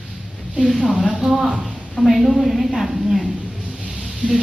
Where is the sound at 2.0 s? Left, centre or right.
Centre.